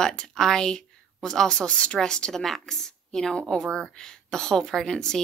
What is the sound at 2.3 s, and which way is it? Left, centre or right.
A woman's voice, centre.